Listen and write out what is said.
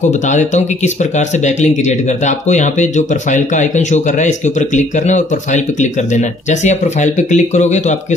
बता देता हूँ कि किस प्रकार से बैकलिंक क्रिएट करता है। आपको यहाँ पे जो प्रोफाइल का आइकन शो कर रहा है इसके ऊपर क्लिक करना है और प्रोफाइल पे क्लिक कर देना है। जैसे आप प्रोफाइल पे क्लिक करोगे तो आपके